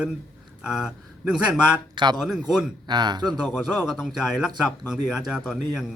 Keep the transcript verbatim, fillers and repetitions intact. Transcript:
นอ่าหนึ่งแสนบาท ครับ ต่อหนึ่งคน อ่า ส่วนธกสก็ต้องจ่ายหลักทรัพย์บางทีอาจจะตอนนี้ยัง